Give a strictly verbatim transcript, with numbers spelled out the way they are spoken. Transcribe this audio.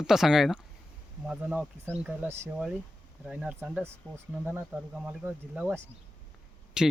पत्ता सांगा एकदा. माझं नाव किसन कैलास शेवाळे, रायनार चांडस, पोस्ट नंदाना, तालुका मालेगाव, जिल्हा वाशिम. ठीक.